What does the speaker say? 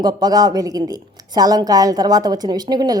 గొప్పగా వెలిగింది. శాలంకాయనుల తర్వాత వచ్చిన విష్ణుకుండినుల.